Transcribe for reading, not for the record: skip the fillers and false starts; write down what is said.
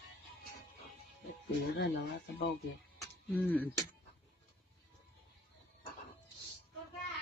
Pui rai la sa bau ge.